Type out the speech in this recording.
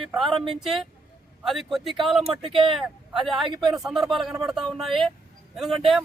ప్రారంభించి అది కొద్ది కాలం మట్టుకే అది ఆగిపోయిన సందర్భాలు కనబడతా ఉన్నాయి. ఎందుకంటే.